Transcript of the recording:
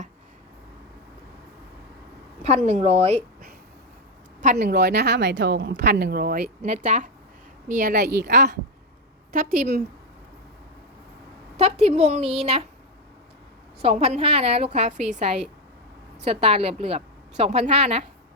1,100 1,100นะคะไหมทอง1,100นะจ๊ะ มีอะไรอีกอ่ะ ทับทิม ทับทิมวงนี้นะ2,500นะ ลูกค้า free size สตาร์เหลือบๆ2,500นะ